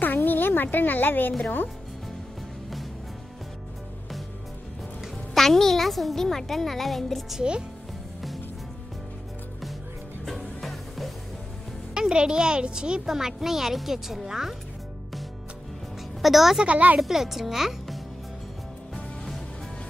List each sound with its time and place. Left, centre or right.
0.0 s a sound: left
1.4 s a woman's voice: left
5.0 s a woman's voice: centre
7.3 s speech: centre
10.2 s music: centre
11.9 s a woman's voice: centre
16.2 s a woman's voice: centre
16.6 s speech: right
17.0 s a child's voice: centre